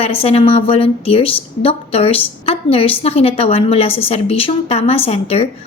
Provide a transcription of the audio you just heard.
Pwersa ng mga volunteers, doctors at nurse na kinatawan mula sa Serbisyong Tama Center.